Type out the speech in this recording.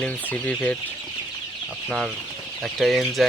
সিবিভেট আপনার একটা এনজাইম।